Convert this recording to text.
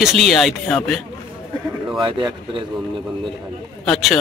किस लिए आए थे यहाँ पे? हम लोग आए थे एक्सप्रेस घूमने बुंदेलखंड। अच्छा।